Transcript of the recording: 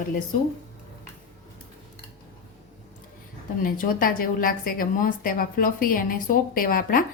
લેશું. તમને જોતા જ એવું લાગશે કે મસ્ત એવા ફ્લફી અને સોફ્ટ એવા આપણા.